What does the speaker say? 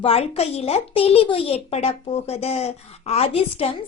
வாழ்க்கையில தெளிவு ஏற்பட போகுது. அதிர்ஷ்டம்.